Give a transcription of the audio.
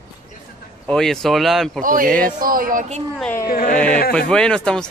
Oi es hola en portugués. Oi, eu sou Joaquín. Pues bueno, estamos.